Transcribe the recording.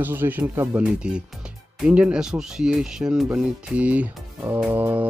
Association कब बनी थी? इंडियन एसोसिएशन बनी थी।